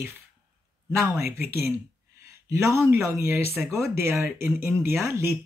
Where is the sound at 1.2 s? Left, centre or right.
Right.